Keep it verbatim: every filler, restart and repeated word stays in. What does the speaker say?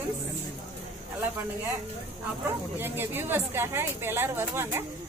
நல்லா பண்ணுங்க. அப்புறம் எங்க வியூவர்ஸ்க்காக இப்ப எல்லாரும் வருவாங்க.